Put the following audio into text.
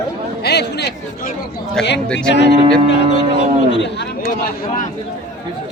এখন দেখছি গরুটিকে।